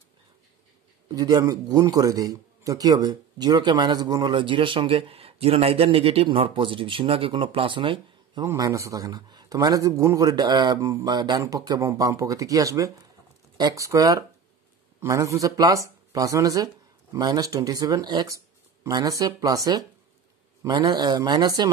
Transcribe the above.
যদি আমি গুণ করে দেই তো কী হবে? জিরোকে মাইনাস গুণ হলে জিরোর সঙ্গে zero neither negative nor positive, শূন্য আগে কোনো প্লাসও নাই এবং মাইনাসও থাকে না। তো মাইনাস গুণ করে ডান পক্ষে এবং বাম পক্ষে কি আসবে? X square minus মাইনাসে প্লাস, প্লাস মাইনাসে minus 27 x, মাইনাসে প্লাসে মাইনাসে।